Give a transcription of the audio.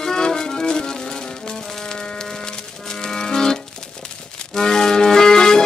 (no speech)